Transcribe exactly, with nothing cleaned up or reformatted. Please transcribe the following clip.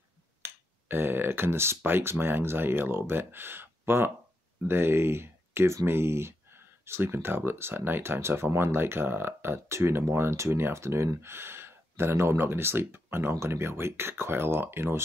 Uh, it kind of spikes my anxiety a little bit, but they give me sleeping tablets at night time. So if I'm on like a, a two in the morning, two in the afternoon, then I know I'm not gonna sleep. I know I'm gonna be awake quite a lot, you know.